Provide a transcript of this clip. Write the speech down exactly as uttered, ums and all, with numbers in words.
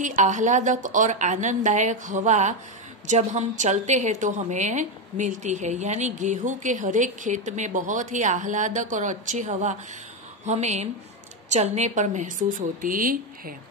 आह्लादक और आनंददायक हवा जब हम चलते हैं तो हमें मिलती है। यानी गेहूं के हर एक खेत में बहुत ही आह्लादक और अच्छी हवा हमें चलने पर महसूस होती है।